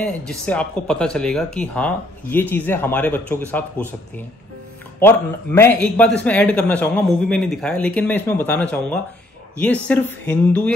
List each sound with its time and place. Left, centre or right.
0.0 s a man's voice: centre
5.0 s a man's voice: centre